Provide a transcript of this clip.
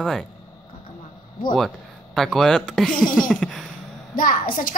Давай. Вот. Такой вот. Да, с очками.